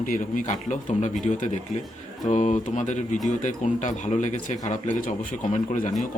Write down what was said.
এরকমই কাটলো, তোমরা ভিডিওতে দেখলে। তো তোমাদের ভিডিওতে কোনটা ভালো লেগেছে, খারাপ লেগেছে অবশ্যই কমেন্ট করে জানিও।